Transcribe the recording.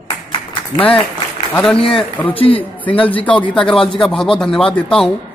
मैं आदरणीय रुचि सिंघल जी का और गीता अग्रवाल जी का बहुत बहुत धन्यवाद देता हूं।